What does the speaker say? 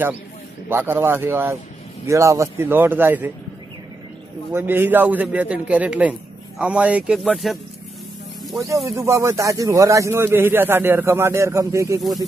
ઉભા કરવા છે. આ ગેળા વસ્તી લોટ જાય છે. બેસી જવું છે બે ત્રણ કેરેટ લઈને. આમાં એક એક બટશે ઓછો વિધુ બાબા તાચીને વરાશીને હોય બેસી રહ્યા હતા. ડેરખમ આ ડેરખમ થી એક એક ઓછી.